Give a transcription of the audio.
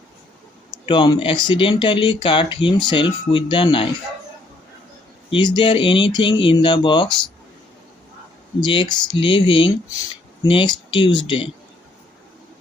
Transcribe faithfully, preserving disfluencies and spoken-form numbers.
Tom accidentally cut himself with the knife. Is there anything in the box? Jack's leaving next Tuesday.